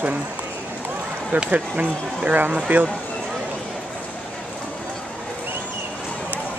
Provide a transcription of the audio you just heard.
When they're on the field.